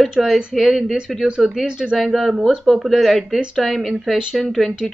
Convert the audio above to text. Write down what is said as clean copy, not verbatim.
Choice here in this video. So these designs are most popular at this time in fashion 20.